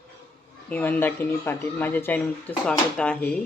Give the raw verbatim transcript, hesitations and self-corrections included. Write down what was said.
मी मंदाकिनी पाटील, माझ्या चॅनलमध्ये स्वागत आहे.